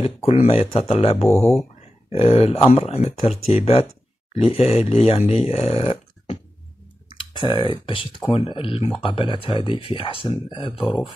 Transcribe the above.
كل ما يتطلبه الأمر من ترتيبات يعني باش تكون المقابلات هذه في أحسن الظروف.